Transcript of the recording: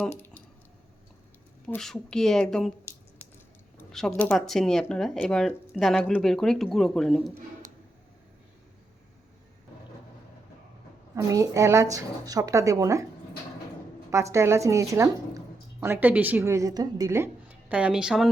পুরো শুকিয়ে একদম শব্দ পাচ্ছেনই আপনারা। এবার দানাগুলো বের করে একটু গুঁড়ো করে নেব। আমি এলাচ সবটা দেবো না, 5টা এলাচ নিয়েছিলাম, অনেকটাই বেশি হয়ে যেত দিলে, তাই আমি সামান্য।